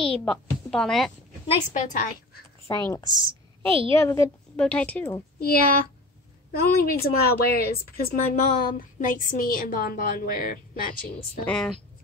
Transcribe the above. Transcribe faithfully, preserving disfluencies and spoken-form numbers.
Hey, Bo- Bonnet. Nice bow tie. Thanks. Hey, you have a good bow tie too. Yeah. The only reason why I wear it is because my mom makes me and Bon Bon wear matching stuff. Yeah.